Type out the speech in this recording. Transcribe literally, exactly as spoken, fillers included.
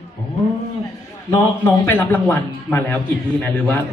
อ๋อ น้องน้องไปรับรางวัลมาแล้วกี่ที่ไหมหรือว่า